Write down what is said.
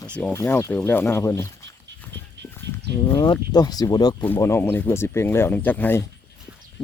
สิออกยาวเติบแล้วนาเพิ่นนี่ โต สิบ่เดิกพุ้นบ่เนาะ มื้อนี้เพื่อสิเป่งแล้ว นึงจักไฮ่